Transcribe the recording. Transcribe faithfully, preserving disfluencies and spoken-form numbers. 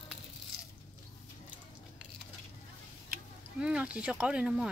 Ừ, nó chỉ cho có đi nó mà.